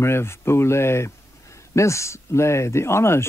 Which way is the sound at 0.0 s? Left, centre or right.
Left.